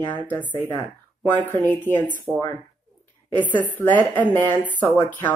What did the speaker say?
Yeah, it does say that. 1 Corinthians 4. It says, let a man so account.